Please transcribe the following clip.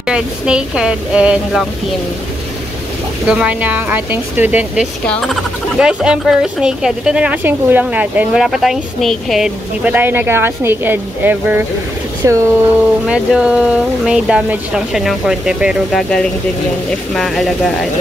Red snakehead and long fin. Gumana ang ating student discount. Guys, Emperor Snakehead. Ito na lang kasi yung kulang natin. Wala pa tayong snakehead. Di pa tayo nagkaka-snakehead ever. So, medyo may damage lang siya ng konti. Pero gagaling din yan if maalagaan.